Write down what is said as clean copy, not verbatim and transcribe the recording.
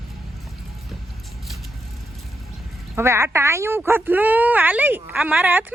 હવે આ ટાયું ખતનું હાલે, આ મારા હાથમાં.